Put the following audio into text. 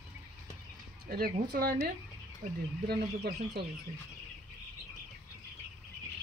এটা ঘুচড়ায়নি, 92% চলছে।